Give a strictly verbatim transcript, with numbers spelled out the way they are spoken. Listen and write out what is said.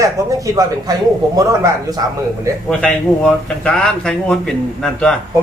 รกผมยังคิดว่าเป็นไข่งูผมมานอนบ้านอยู่สามมื้อพุ่นเด้ โอ้ยไข่งูว่าจังซานไข่งูมันเป็นนั่นตัว